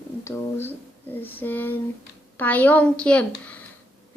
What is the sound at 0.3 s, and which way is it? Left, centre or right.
A woman's voice, centre.